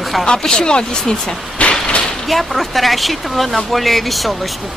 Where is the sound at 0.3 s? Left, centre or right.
Left.